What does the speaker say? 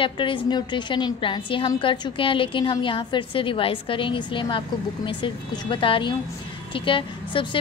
Chapter is nutrition in plants. ये हम कर चुके हैं, लेकिन हम यहाँ फिर से रिवाइज करेंगे, इसलिए मैं आपको बुक में से कुछ बता रही हूँ, ठीक है। सबसे